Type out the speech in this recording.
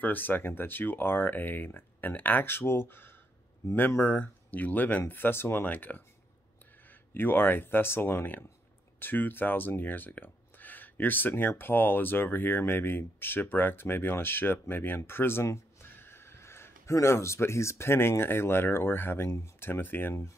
For a second that you are an actual member. You live in Thessalonica. You are a Thessalonian 2,000 years ago. You're sitting here, Paul is over here, maybe shipwrecked, maybe on a ship, maybe in prison. Who knows? But he's penning a letter or having Timothy and